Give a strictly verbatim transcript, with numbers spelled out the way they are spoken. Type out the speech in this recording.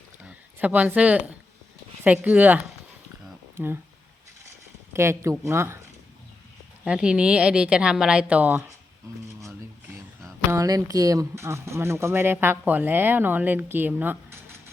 ครับ สปอนเซอร์ใส่เกลือ ครับ นะแก้จุกเนาะ แล้วทีนี้ไอเดย์จะทำอะไรต่อ อืมมาเล่นเกมครับ นอนเล่นเกมอ๋อมันก็ไม่ได้พักผ่อนแล้วนอนเล่นเกมเนาะ